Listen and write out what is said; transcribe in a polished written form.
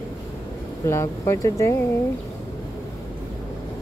Vlog for today.